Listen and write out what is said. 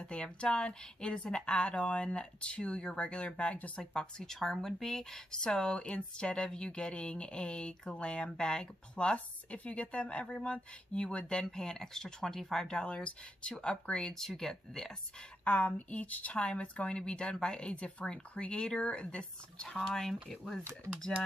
They have done. It is an add-on to your regular bag, just like BoxyCharm would be. So instead of you getting a Glam Bag Plus, if you get them every month, you would then pay an extra $25 to upgrade to get this. Each time it's going to be done by a different creator. This time it was done.